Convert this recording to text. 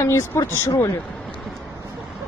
Мне испортишь ролик.